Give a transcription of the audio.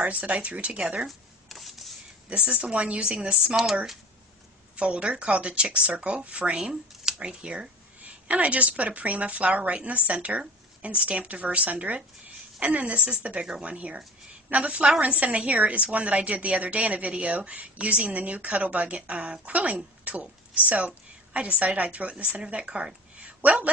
Cards that I threw together. This is the one using the smaller folder called the Chic Circle frame right here. And I just put a Prima flower right in the center and stamped a verse under it. And then this is the bigger one here. Now the flower in center here is one that I did the other day in a video using the new Cuttlebug quilling tool. So I decided I'd throw it in the center of that card. Well,